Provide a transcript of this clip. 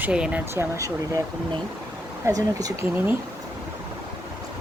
সেই এনার্জি আমার শরীরে এখন নেই, তার জন্য কিছু কিনিনি।